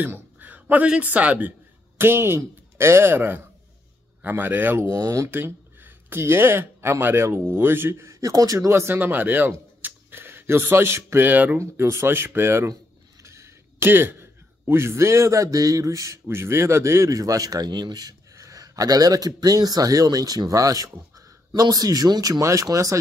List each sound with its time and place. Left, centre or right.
0.0 s a man's voice: right
2.0 s a man's voice: right
4.9 s speech: right
5.3 s speech: right
11.2 s a man's voice: right
11.5 s a man's voice: right
16.3 s speech: right
22.4 s speech: right